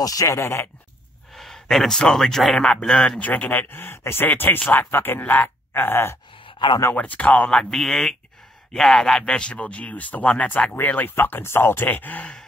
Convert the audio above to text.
Bullshit in it. They've been slowly draining my blood and drinking it. They say it tastes like fucking like, I don't know what it's called, like V8? Yeah, that vegetable juice, the one that's like really fucking salty.